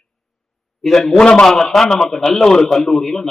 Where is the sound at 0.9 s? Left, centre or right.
Centre.